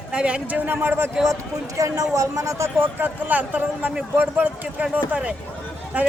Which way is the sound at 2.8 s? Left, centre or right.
Right.